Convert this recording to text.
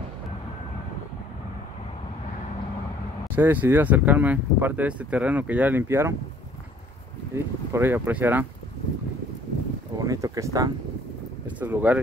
He decidido acercarme a parte de este terreno que ya limpiaron y por ahí apreciarán lo bonito que están estos lugares.